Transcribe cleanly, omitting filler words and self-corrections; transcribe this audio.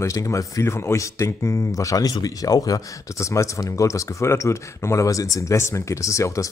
Weil ich denke mal, viele von euch denken wahrscheinlich, so wie ich auch, ja, dass das meiste von dem Gold, was gefördert wird, normalerweise ins Investment geht. Das ist ja auch das,